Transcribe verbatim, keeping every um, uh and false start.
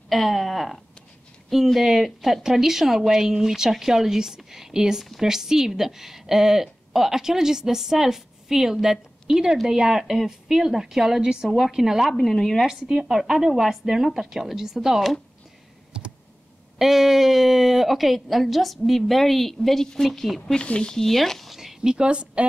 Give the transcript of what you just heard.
Uh, in the traditional way in which archaeology is perceived, uh, archaeologists themselves feel that either they are a field archaeologists or work in a lab in a university, or otherwise they're not archaeologists at all. Uh, okay, I'll just be very, very quickly, quickly here, because uh,